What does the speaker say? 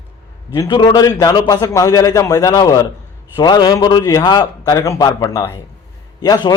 जिंतूर रोडवरील ज्ञानोपासक महाविद्यालयाच्या मैदानावर 16 नोव्हेंबर रोजी हा कार्यक्रम पार पडणार आहे. या सोहळ्यात.